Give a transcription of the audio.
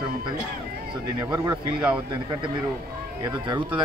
ఉంటుంది. సో దీన్ని ఎవరు కూడా ఫీల్ కావద్దు, ఎందుకంటే మీరు ఏదో జరుగుతుంది.